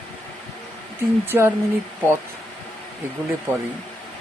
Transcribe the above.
3-4 minute পথ এগোলে পরেই।